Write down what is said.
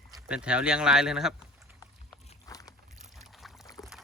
เป็นแถวเรียงรายเลยนะครับ